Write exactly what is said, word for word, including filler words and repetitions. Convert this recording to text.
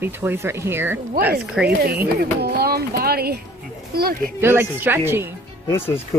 Toys right here. That's What is crazy. This? This is a long body. Look. They're like stretchy. This is cool.